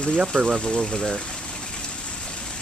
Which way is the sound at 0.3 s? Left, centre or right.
Left.